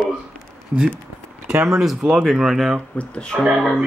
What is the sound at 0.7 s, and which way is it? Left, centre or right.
Speech, right.